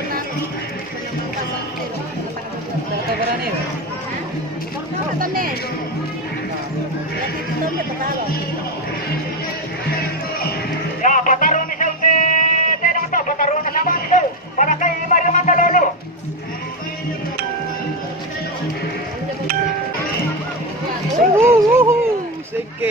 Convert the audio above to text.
Ya, pataru mi sau te tedong to, pataru na sama mi sau. Parakai mariungan lolo. Sengke.